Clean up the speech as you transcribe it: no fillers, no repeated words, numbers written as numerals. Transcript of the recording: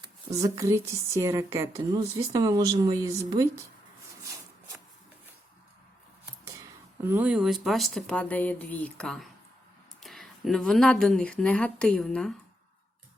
Закритість цієї ракети. Ну, звісно, ми можемо її збити. Ну і ось, бачите, падає двійка. Ну, вона до них негативна.